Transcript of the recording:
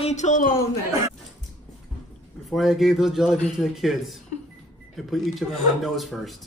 You told all of them. Before I gave those jelly beans to the kids, I put each of them on my nose first.